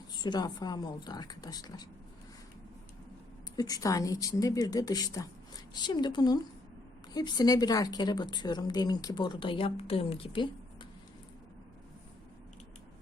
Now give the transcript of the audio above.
Zürafam oldu arkadaşlar. 3 tane içinde, bir de dışta. Şimdi bunun hepsine birer kere batıyorum. Deminki boruda yaptığım gibi.